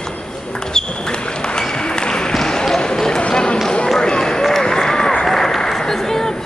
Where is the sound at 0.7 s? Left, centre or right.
Left.